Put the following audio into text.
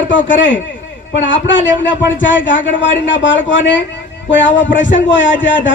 તો કરે, પણ આપણા લેવલે પણ ચાહે આંગણવાડીના બાળકોને કોઈ આવો પ્રસંગ હોય, આજે આ.